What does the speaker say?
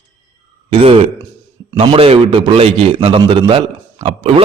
இது நம்முடைய வீட்டு பிள்ளைக்கு நடந்திருந்தால்.